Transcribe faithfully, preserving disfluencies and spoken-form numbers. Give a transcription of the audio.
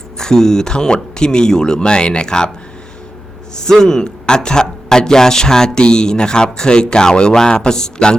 คือทั้งหมดที่มีอยู่หรือไม่นะครับ ซึ่งอัอัจยาชาตีนะครับเคยกล่าวไว้ว่าหลัง